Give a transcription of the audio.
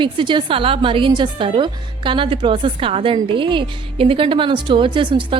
Mixie చేసి అలా మరిగించేస్తారు, కానీ అది ప్రాసెస్ కాదండి. ఎందుకంటే మనం స్టోర్ చేసి ఉంచుతాం.